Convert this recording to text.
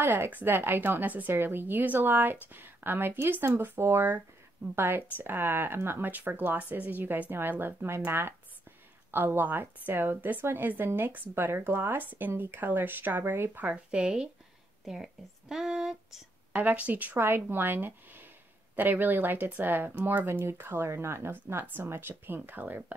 Products that I don't necessarily use a lot. I've used them before, but I'm not much for glosses. As you guys know, I love my mattes a lot. So this one is the NYX Buttergloss in the color Strawberry Parfait. There is that. I've actually tried one that I really liked. It's a more of a nude color, not so much a pink color.